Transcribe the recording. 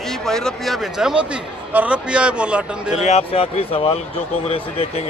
भाई रुपया भेजा है मोदी और रुपया है बोला टन। चलिए आपसे आखिरी सवाल, जो कांग्रेसी देखेंगे।